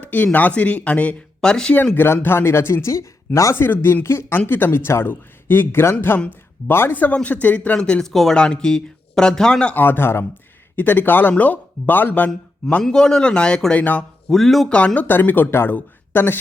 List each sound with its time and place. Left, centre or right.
0.0 s a sound: left
0.3 s speech: left
2.2 s speech: left
3.5 s speech: left
6.9 s speech: left
9.7 s speech: left
12.8 s speech: centre
14.7 s speech: centre